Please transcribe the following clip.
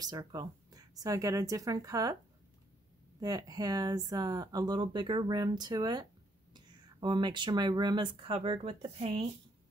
Circle. So I got a different cup that has a little bigger rim to it. I will make sure my rim is covered with the paint.